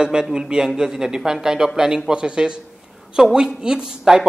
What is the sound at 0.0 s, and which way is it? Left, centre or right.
Speech, centre.